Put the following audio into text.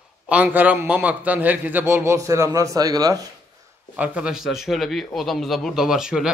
Ankara Mamak'tan herkese bol bol selamlar, saygılar. Arkadaşlar şöyle bir odamızda burada var. Şöyle.